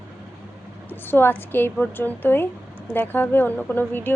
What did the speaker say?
So আজকে এই পর্যন্তই, দেখা হবে অন্য কোনো ভিডিও।